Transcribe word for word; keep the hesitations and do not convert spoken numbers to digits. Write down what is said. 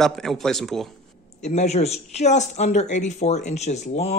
Up and we'll play some pool. It measures just under eighty-four inches long.